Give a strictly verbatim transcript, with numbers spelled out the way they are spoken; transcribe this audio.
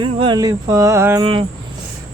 வலிப்பான்.